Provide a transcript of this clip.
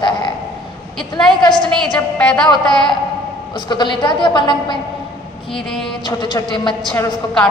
है। इतना ही कष्ट नहीं, जब पैदा होता है उसको तो लिटा दिया पलंग पे, कीड़े छोटे छोटे मच्छर उसको काट।